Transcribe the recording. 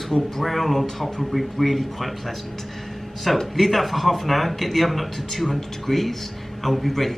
Will brown on top and be really quite pleasant. So leave that for half an hour, get the oven up to 200 degrees, and we'll be ready.